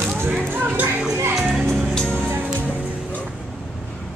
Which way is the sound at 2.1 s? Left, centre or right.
Right.